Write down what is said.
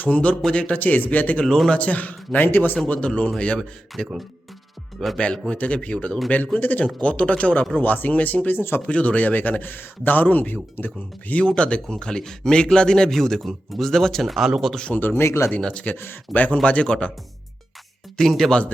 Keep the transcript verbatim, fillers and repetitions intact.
সুন্দর প্রজেক্ট আছে, এসবিআই থেকে লোন আছে, নাইনটি পার্সেন্ট পর্যন্ত লোন হয়ে যাবে। দেখুন এবার ব্যালকনি থেকে ভিউটা দেখুন, ব্যালকনি দেখেছেন কতটা চওড়া, আপনার ওয়াশিং মেশিন ফেশিং সব কিছু ধরে যাবে এখানে। দারুণ ভিউ, দেখুন ভিউটা দেখুন, খালি মেঘলা দিনে ভিউ দেখুন, বুঝতে পারছেন আলো কত সুন্দর। মেঘলা দিন আজকে, এখন বাজে কটা, তিনটে বাজতে।